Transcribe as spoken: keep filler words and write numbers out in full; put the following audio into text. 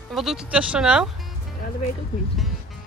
En wat doet de tester nou? Ja, dat weet ik ook niet.